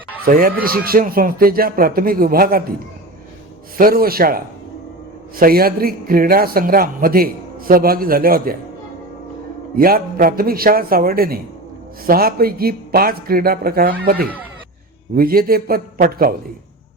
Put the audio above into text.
सह्याद्री शिक्षण संस्थेच्या प्राथमिक विभागातील सर्व शाळा सह्याद्री क्रीडा संग्राममध्ये सहभागी झाल्या होत्या. यात प्राथमिक शाळा सावर्डेने सहापैकी पाच क्रीडा प्रकारांमध्ये विजेतेपद पटकावले.